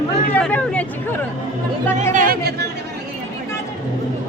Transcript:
मेहुण्याची खरं.